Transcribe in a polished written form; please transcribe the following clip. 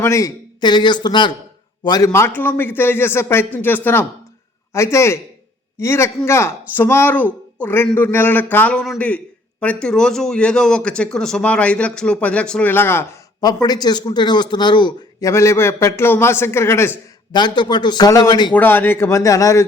అని తెలియజేస్తున్నారు. వారి మాటలను మీకు తెలియజేసే ప్రయత్నం చేస్తున్నాం. అయితే ఈ రకంగా సుమారు 2 నెలల కాలం నుండి ప్రతిరోజు ఏదో ఒక చెక్కును సుమారు 5 లక్షలు, 10 లక్షలు ఇలాగా పంపిణీ చేసుకుంటూనే వస్తున్నారు ఎమ్మెల్యే పెట్ల ఉమాశంకర్ గణేష్. దాంతోపాటు కళవని కూడా అనేక మంది అనారోగ్య.